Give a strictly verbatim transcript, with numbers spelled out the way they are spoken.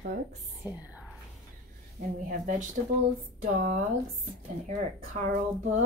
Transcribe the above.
Books. Yeah. And we have vegetables, dogs, an Eric Carle book.